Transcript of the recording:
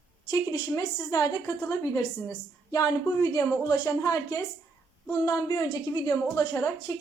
Çekilişime sizler de katılabilirsiniz. Yani bu videoma ulaşan herkes bundan bir önceki videoma ulaşarak